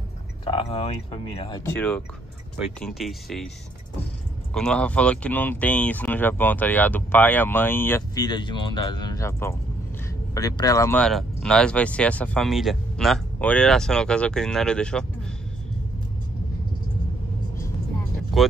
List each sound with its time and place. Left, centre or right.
0.5 s speech: left; by 3.4 s centre
4.6 s speech: centre
18.4 s speech: centre